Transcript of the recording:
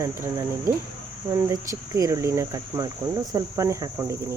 ನಂತರ ನಾನಿಲ್ಲಿ ಒಂದು ಚಿಕ್ಕ ಈರುಳ್ಳಿನ ಕಟ್ ಮಾಡಿಕೊಂಡು ಸ್ವಲ್ಪನೇ ಹಾಕ್ಕೊಂಡಿದ್ದೀನಿ.